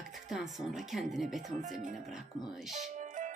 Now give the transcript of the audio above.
Bıraktıktan sonra kendini beton zemine bırakmış.